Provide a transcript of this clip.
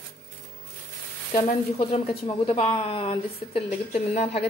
كمان دي خضرة ما كانتش موجودة بقى عند الست اللي جبت منها الحاجات.